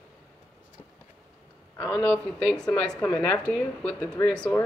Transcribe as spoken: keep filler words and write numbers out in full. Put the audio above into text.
I don't know if you think somebody's coming after you with the Three of Swords.